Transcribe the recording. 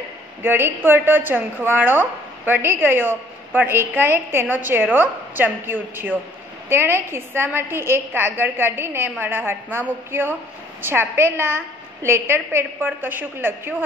ઘડીકભર તો ઝંખવાણો પડી ગયો, પણ એકાએક તેનો ચહેરો ચમકી ઉઠ્યો. તેણે ખિસ્સામાંથી એક કાગળ કાઢીને મારા હાથમાં મૂક્યો. છાપેલા લેટરપેડ પર કશુંક લખ્યું.